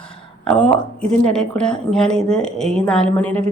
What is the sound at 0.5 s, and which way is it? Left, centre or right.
Speech, centre.